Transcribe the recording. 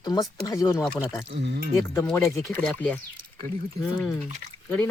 मस्त भाजी बनवू आपण आता एकदम वड्याचे खेकडे आपल्या. कडी होती. कडी.